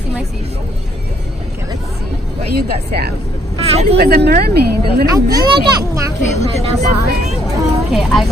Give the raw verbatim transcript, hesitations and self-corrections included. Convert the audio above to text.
See my seat. Okay, let's see what you got, Sam. Sally was a mermaid, a little I didn't mermaid. get nothing on the box. Okay, I